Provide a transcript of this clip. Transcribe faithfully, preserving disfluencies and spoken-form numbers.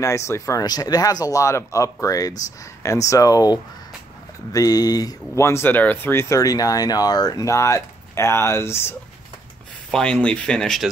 Nicely furnished. It has a lot of upgrades, and so the ones that are three thirty-nine are not as finely finished as